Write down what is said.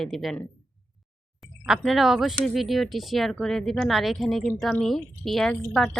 দিবেন। আপনারা অবশ্যই ভিডিওটি শেয়ার করে দিবেন। আর এখানে কিন্তু আমি পেঁয়াজ বাটা।